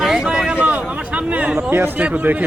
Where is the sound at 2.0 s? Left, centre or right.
Right.